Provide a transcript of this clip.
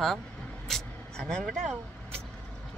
Huh? I never know.